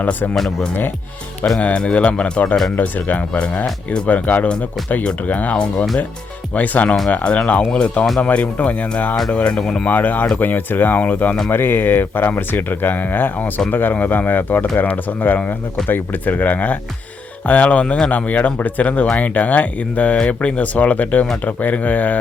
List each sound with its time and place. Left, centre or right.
0.0 s speech: left
1.6 s speech: left
2.7 s speech: left
9.6 s speech: centre
9.8 s speech: left
11.5 s speech: left
13.9 s speech: left